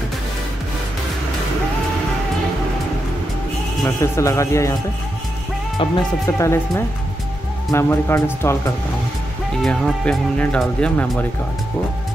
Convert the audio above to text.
मैं फिर से लगा दिया यहाँ पे। अब मैं सबसे पहले इसमें memory card install करता हूँ। यहाँ पे हमने डाल दिया मेमोरी कार्ड को।